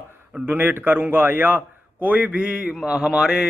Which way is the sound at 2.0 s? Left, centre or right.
Right.